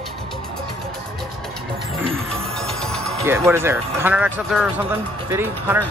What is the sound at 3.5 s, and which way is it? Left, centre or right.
Speech, centre.